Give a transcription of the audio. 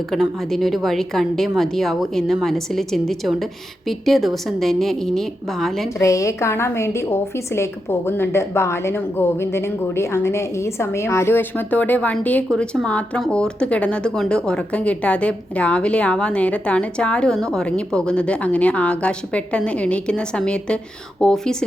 കൊടുക്കണം, അതിനൊരു വഴി കണ്ടേ മതിയാവൂ എന്ന് മനസ്സിൽ ചിന്തിച്ചുകൊണ്ട് പിറ്റേ ദിവസം തന്നെ ഇനി ബാലൻ ശ്രേയയെ കാണാൻ വേണ്ടി ഓഫീസിലേക്ക് പോകുന്നുണ്ട്. ബാലനും ഗോവിന്ദനും കൂടി. അങ്ങനെ ഈ സമയം ആരു വിഷമത്തോടെ വണ്ടിയെക്കുറിച്ച് മാത്രം ഓർത്തു കിടന്നത് കൊണ്ട് ഉറക്കം കിട്ടാതെ രാവിലെ ആവാൻ നേരത്താണ് ചാരു ഒന്ന് ഉറങ്ങിപ്പോകുന്നത്. അങ്ങനെ ആകാശ് പെട്ടെന്ന് എണീക്കുന്ന സമയത്ത് ഓഫീസിൽ.